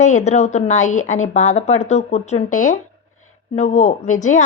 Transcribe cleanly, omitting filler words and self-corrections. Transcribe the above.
ఎదురవుతున్నాయి అని బాధపడుతూ కూర్చుంటే నువ్వు విజయ.